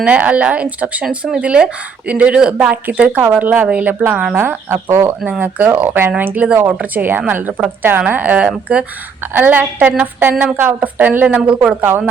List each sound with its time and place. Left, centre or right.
0.0 s speech: right
4.4 s speech: right
5.4 s a woman's voice: right
11.4 s speech: centre
11.8 s a woman's voice: right